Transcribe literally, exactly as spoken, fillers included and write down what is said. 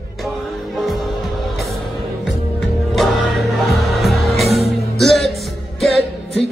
Let's get together.